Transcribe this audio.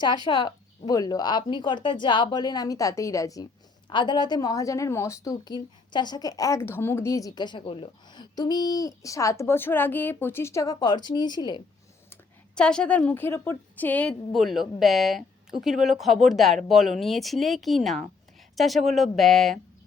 চাষা বলল, আপনি কর্তা যা বলেন আমি তাতেই রাজি। আদালতে মহাজনের মস্ত উকিল চাষাকে এক ধমক দিয়ে জিজ্ঞাসা করলো, তুমি 7 বছর আগে 25 টাকা কর্জ নিয়েছিলে? চাষা তার মুখের ওপর চেয়ে বলল, ব্যা। উকিল বলল, খবরদার, বলো নিয়েছিলে কি না? চাষা বলল, ব্যা।